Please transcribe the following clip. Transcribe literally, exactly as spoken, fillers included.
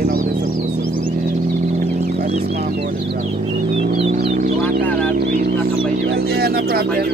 You know what they're supposed to do. But this man bought the problem. So I call that green, I can buy the Well, yeah, no problem.